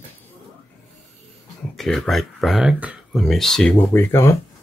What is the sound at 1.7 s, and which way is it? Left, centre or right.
Speech, centre.